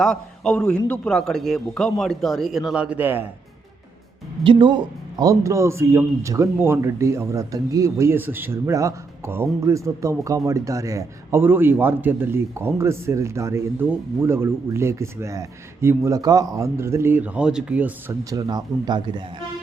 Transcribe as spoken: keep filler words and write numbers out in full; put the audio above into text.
ಅವರು ಹಿಂದೂಪುರ ಕಡೆಗೆ ಮುಖ ಮಾಡಿದ್ದಾರೆ ಎನ್ನಲಾಗಿದೆ. ಇನ್ನು ಆಂಧ್ರ ಸಿಎಂ ಜಗನ್ಮೋಹನ್ ರೆಡ್ಡಿ ಅವರ ತಂಗಿ ವೈಎಸ್ ಶರ್ಮಿಳಾ ಕಾಂಗ್ರೆಸ್ನತ್ತ ಮುಖ ಮಾಡಿದ್ದಾರೆ. ಅವರು ಈ ವಾರಾಂತ್ಯದಲ್ಲಿ ಕಾಂಗ್ರೆಸ್ ಸೇರಲಿದ್ದಾರೆ ಎಂದು ಮೂಲಗಳು ಉಲ್ಲೇಖಿಸಿವೆ. ಈ ಮೂಲಕ ಆಂಧ್ರದಲ್ಲಿ ರಾಜಕೀಯ ಸಂಚಲನ ಉಂಟಾಗಿದೆ.